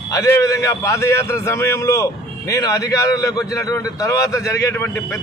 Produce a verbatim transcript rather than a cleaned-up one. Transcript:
అదేవిధంగా పాదయాత్ర సమయంలో నేను అధికారంలోకి వచ్చినటువంటి తర్వాత జరిగేటువంటి.